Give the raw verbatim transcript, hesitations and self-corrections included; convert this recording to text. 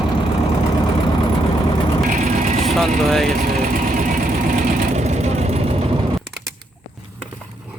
সন্ধ্যা হয়ে গেছে।